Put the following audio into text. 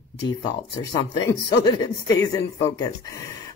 Defaults or something so that it stays in focus.